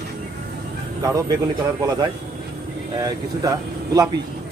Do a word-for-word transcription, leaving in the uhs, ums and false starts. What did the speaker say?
গাঢ় বেগুনি কালার বলা যায়, আহ, কিছুটা গোলাপি।